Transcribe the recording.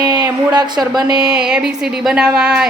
મૂળાક્ષર બને, ABCD બનાવાય.